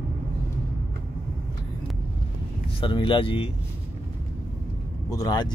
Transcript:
Sharmila ji, Budhraj.